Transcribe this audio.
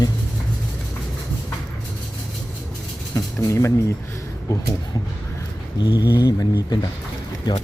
ตรงนี้มันมีโอ้โห นี่มันมีเป็นแบบหยอด